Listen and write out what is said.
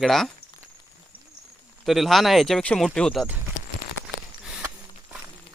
खेकडा तरी लहान आहे, याच्यापेक्षा मोठे होतात.